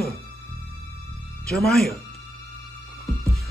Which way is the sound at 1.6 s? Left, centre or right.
Centre.